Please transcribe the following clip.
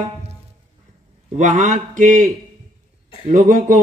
वहाँ के लोगों को।